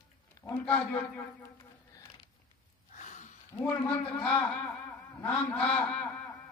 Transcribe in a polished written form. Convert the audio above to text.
उनका जो मूल मंत्र था, नाम था।